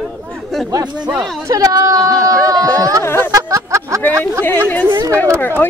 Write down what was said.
Left front. Ta-da! Grand Canyon swimmer. Oh,